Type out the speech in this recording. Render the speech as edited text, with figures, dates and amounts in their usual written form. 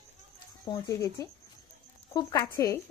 পৌঁছে গেছি, খুব কাছেই।